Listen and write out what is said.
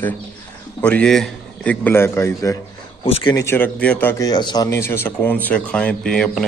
और ये एक ब्लैक आइज है, उसके नीचे रख दिया ताकि आसानी से सुकून से खाएं पिएं अपने।